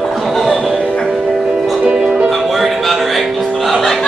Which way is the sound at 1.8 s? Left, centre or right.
Right.